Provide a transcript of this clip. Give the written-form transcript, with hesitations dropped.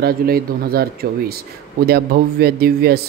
जुलै 2024 उद्या भव्य दिव्य.